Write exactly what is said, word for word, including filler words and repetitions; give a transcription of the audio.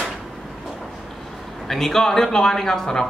อันนี้ก็เรียบร้อยนะครับสำหรับ